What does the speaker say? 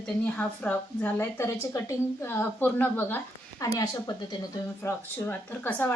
पद्धतीने हा फ्रॉक झाला आहे. तर याची कटिंग पूर्ण बघा आणि अशा पद्धतीने तुम्ही फ्रॉक शिवा. तर कसा